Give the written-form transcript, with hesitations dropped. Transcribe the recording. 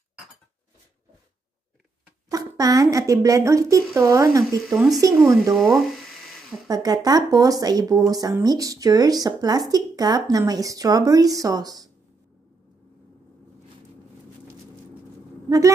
Takpan at i-blend ulit ito ng 7 segundo. At pagkatapos ay ibuhos ang mixture sa plastic cup na may strawberry sauce.